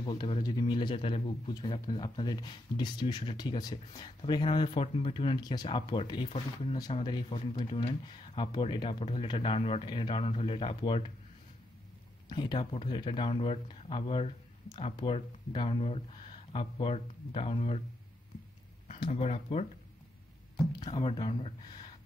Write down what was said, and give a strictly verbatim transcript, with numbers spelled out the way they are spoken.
বলতে পারে। যদি মিলে যায় তাহলে বুঝবেন আপনাদের আপনাদের ডিস্ট্রিবিউশনটা ঠিক আছে। তারপরে এখানে আমাদের fourteen point two nine কী আছে? আপওয়ার্ড। এই fourteen point আছে আমাদের এই fourteen point two nine upward, এটা আপওয়ার্ড হলে এটা ডাউনওয়ার্ড, এটা ডাউনওয়ার্ড হলে এটা আপওয়ার্ড, এটা আপওয়ার্ড হলে এটা ডাউনওয়ার্ড, আবার upward, downward, upward, downward, আবার আপওয়ার্ড, আবার ডাউনওয়ার্ড।